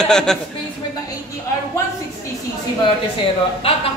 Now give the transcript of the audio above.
Ang displacement ng ATR 160cc, mga tesero, at ang